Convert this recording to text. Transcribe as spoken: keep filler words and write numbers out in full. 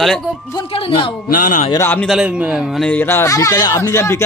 তাহলে ফোন কেড়ে নেওয়া না না না এটা আপনি তাহলে উম, মানে এটা ভিক্ষা আপনি যা ভিক্ষা।